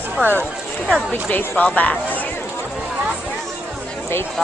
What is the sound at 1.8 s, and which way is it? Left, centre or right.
Speech, left.